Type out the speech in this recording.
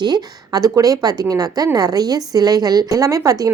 அது கூடயே பார்த்தீங்கன்னாக்கா நிறைய சிலைகள் எல்லாமே பார்த்தீங்கன்னா.